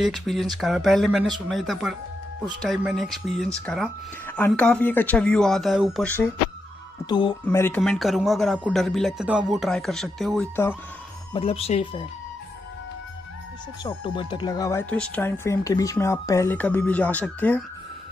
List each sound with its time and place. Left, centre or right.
0.0 s speech: centre
7.1 s speech: centre
7.4 s speech: centre
11.3 s speech: left
13.8 s speech: centre